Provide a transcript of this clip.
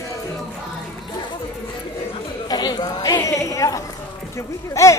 Hey.